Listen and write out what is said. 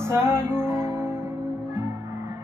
Sagu.